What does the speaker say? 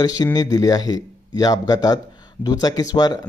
प्रत्यक्षदर्शींनी दिली आहे. या अपघातात दुचाकीस्वार.